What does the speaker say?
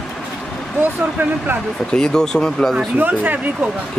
200 रुपये में प्लाजो। अच्छा, ये 200 में प्लाजो सूट है। फैब्रिक होगा।